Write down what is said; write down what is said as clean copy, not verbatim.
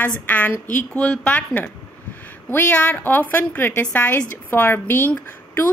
As an equal partner. We are often criticized for being too